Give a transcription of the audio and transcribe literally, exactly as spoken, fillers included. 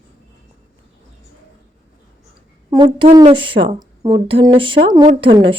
মূর্ধন্যস্য, মূর্ধন্যস্য, মূর্ধন্য।